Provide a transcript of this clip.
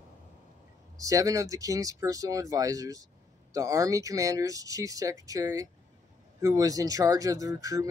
Seven of the king's personal advisors, the army commander's chief secretary, who was in charge of the recruitment.